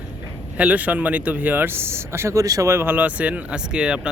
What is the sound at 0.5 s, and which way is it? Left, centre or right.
Speech, right.